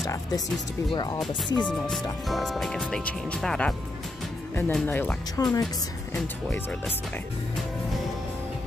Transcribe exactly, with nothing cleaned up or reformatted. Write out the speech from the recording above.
Stuff. This used to be where all the seasonal stuff was, but I guess they changed that up. And then the electronics and toys are this way.